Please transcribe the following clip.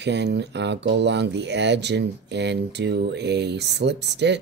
Can go along the edge and do a slip stitch.